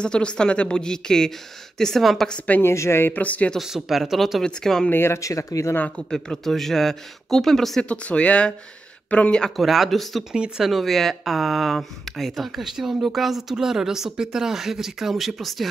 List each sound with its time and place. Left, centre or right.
0.0 s speech: centre
2.2 s speech: left
2.6 s a woman's voice: left
3.2 s speech: left
3.6 s speech: centre
4.4 s speech: centre
4.9 s speech: left
5.2 s speech: left
6.0 s speech: centre
7.9 s speech: left
9.6 s speech: centre